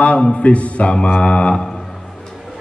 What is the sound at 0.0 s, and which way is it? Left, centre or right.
A man's voice, left.